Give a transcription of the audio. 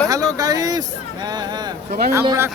Hello guys, আমরা।